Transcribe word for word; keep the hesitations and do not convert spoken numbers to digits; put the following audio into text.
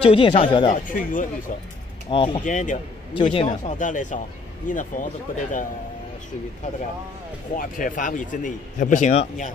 就近上学的。区域就是。哦。就近的。就近的。你想上这来上，你那房子不在这属于他这个划片范围之内。还不行。你。